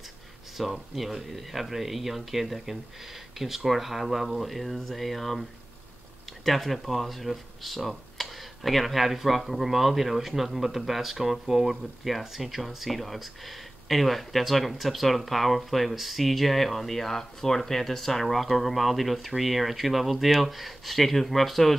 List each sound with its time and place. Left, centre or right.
0.6 s speech: centre
6.4 s speech: centre